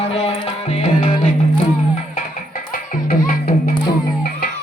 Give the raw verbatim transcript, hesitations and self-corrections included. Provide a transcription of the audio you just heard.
நானே.